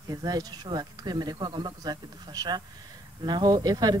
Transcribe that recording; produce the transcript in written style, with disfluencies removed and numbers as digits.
Keza ico bakitwemereye ko bagomba kuzakidufasha naho FR.